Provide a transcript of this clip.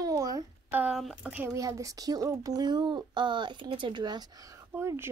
More. Okay, we have this cute little blue, I think it's a dress or a